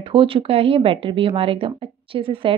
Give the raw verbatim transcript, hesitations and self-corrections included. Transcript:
हो चुका है। ये बैटर भी हमारा एकदम अच्छे से सेट।